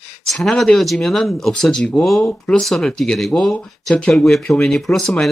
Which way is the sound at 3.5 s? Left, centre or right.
Centre.